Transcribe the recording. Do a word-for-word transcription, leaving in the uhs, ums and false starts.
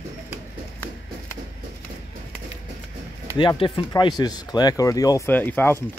Do they have different prices, Clerk, or are they all thirty thousand?